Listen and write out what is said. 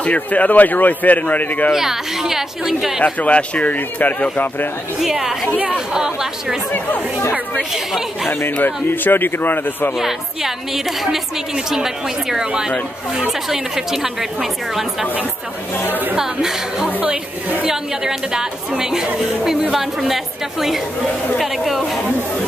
So you're fit, otherwise you're really fit and ready to go. Yeah, feeling good. After last year, you've got to feel confident. Yeah. Oh, last year was heartbreaking. I mean, but you showed you could run at this level, right? Yes, yeah, miss making the team by 0.01, right. Especially in the 1500, 0.01's nothing. So hopefully be on the other end of that, assuming we move on from this. Definitely got to go.